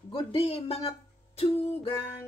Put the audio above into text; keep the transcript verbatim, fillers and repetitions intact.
Good day, mga tugang.